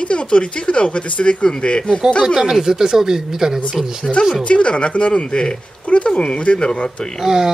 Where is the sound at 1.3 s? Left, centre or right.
Left.